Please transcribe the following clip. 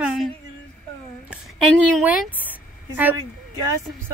And he went. He's gonna gas himself.